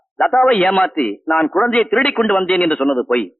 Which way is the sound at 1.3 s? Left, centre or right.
Centre.